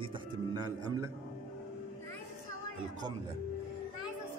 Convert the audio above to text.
دي تحت منها القملة. القملة.